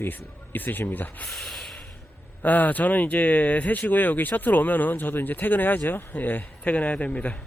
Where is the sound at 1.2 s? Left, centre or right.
Centre.